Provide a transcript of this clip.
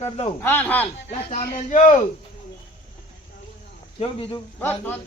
કરી દઉં. હા હા. લે ચા મેલજો. કેવું બીજું? બસ.